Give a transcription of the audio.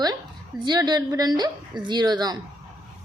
Zero divide by ரெண்டு zero தான்.